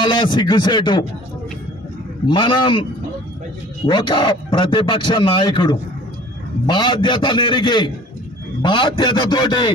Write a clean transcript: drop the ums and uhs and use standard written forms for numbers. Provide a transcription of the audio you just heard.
చాలా సిగ్గుసేటు. మనం ఒక ప్రతిపక్ష నాయకుడు బాధ్యత నెరిగి బాధ్యతతోటి.